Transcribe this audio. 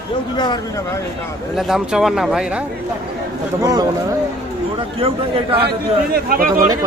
কেউ দিতে পারবি না ভাই এটা। এগুলা দাম চাওয়ার না ভাই, এরা কত বললো ওনারা? ওটা কেউ কত বলে?